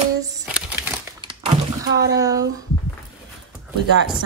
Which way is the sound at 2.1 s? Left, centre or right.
Centre.